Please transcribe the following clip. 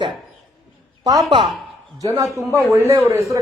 ಪಾಪ ಜನ ತುಂಬಾ ಒಳ್ಳೆಯವ್ರ ಹೆಸರು.